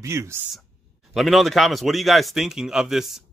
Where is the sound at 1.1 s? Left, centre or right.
Centre.